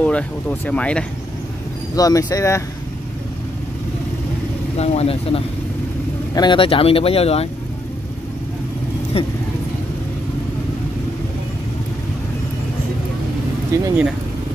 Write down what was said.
Đây, ô tô xe máy đây. Rồi mình sẽ ra ngoài này xem nào. Cái này người ta trả mình được bao nhiêu rồi anh? 90.000 này.